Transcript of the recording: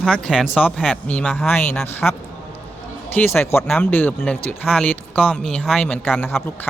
พักแขน soft pad มีมาให้นะครับ ที่ใส่ขวดน้ำดื่ม 1.5 ลิตร ก็มีให้เหมือนกันนะครับลูกค้า